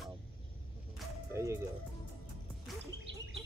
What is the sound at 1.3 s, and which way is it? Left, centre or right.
Speech, centre.